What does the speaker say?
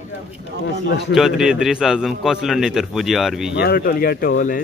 چوہدری ادریس اعظم کونسلر نی طرفوں جی ہار وی گیا۔ مارو ڈھولیا ڈھول ہے۔